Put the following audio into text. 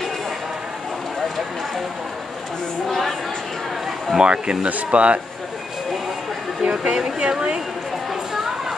Marking the spot. You okay, McKinley?